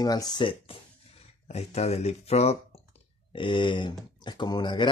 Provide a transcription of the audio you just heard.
Set. Ahí está de Leapfrog. Es como una